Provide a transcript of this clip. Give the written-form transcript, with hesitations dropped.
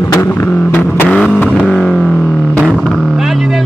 Dai del